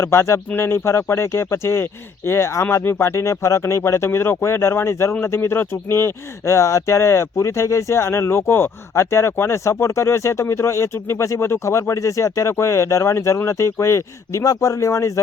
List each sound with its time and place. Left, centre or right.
0.0 s speech: left